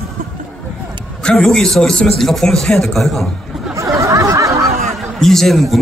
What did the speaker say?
그럼 여기서 있으면서 네가 보면서 해야 될까, 아이가? 이제는 못.